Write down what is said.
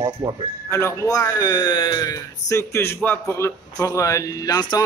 Raconte-moi un peu. Alors moi, ce que je vois pour l'instant,